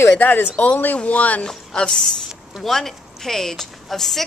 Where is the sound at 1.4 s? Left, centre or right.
Centre.